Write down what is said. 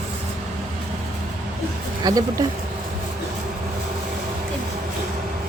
ಅದೇ ಪುಟ್ಟ.